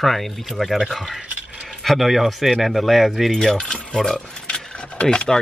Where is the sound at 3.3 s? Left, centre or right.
Centre.